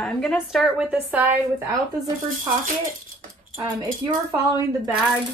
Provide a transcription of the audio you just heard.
I'm gonna start with the side without the zippered pocket. If you are following the bag